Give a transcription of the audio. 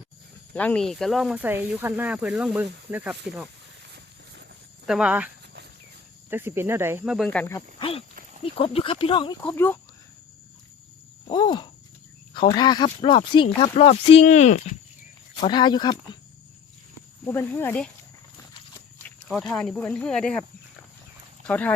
หลังนี้ก็ลองมาใส่อยู่คันนาเพิ่นลองเบิ่งนะครับพี่น้อง แต่ว่าจักสิเป็นแนวใดมาเบิ่งกันครับเอ้ามีกบอยู่ครับพี่น้องมีกบอยู่ โอ้ เขาท่าครับ รอบซิ่งครับ รอบซิ่ง เขาท่าอยู่ครับบ่เป็นเหือเด้ เขาท่านี่บ่เป็นเหือเด้ครับ เขาท่า